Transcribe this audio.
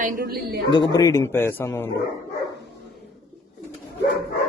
അതിന്റെ ഉള്ളില്ല. ഇതൊക്കെ breeding purse ആണെന്നുണ്ട്.